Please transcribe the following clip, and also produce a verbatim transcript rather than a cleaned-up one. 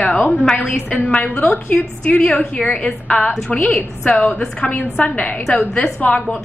My lease in my little cute studio here is up the twenty-eighth, so this coming Sunday. So this vlog won't